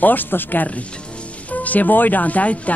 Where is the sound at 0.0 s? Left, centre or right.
Left.